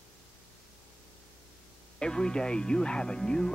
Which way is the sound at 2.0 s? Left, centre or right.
Centre.